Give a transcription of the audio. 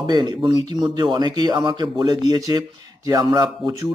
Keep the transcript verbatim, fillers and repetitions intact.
হবেন এবং ইতিমধ্যে অনেকেই আমাকে বলে দিয়েছে যে আমরা প্রচুর।